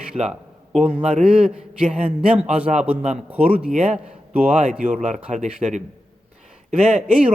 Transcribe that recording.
Onları cehennem azabından koru diye dua ediyorlar kardeşlerim. Ve ey